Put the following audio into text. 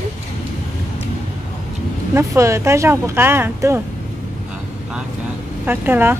Nó phở tới rau của cá tu. Cá cái lo.